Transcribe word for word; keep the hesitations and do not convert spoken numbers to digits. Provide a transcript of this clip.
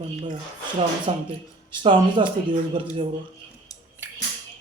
पण बघा, श्रावणी सांगते, श्रावणीच असते दिवसभर तिच्याबरोबर.